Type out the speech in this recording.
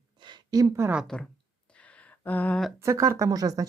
Імператор. Ця карта може означати.